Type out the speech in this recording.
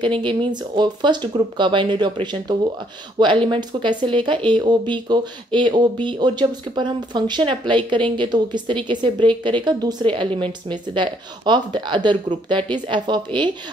करेंगे means first group का binary operation, तो वो एलिमेंट्स को कैसे लेगा, AOB को AOB, और जब उसके ऊपर हम फंक्शन अप्लाई करेंगे तो वो किस तरीके से ब्रेक करेगा, दूसरे एलिमेंट्स में से of the other group, that is f of A।